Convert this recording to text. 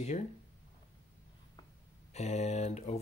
Here. And over.